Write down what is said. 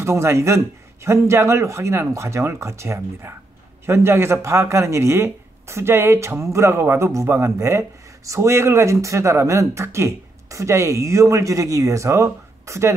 부동산이든 현장을 확인하는 과정을 거쳐야 합니다. 현장에서 파악하는 일이 투자의 전부라고 봐도 무방한데 소액을 가진 투자자라면 특히 투자의 위험을 줄이기 위해서 투자